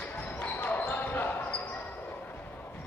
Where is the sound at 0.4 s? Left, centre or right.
Left.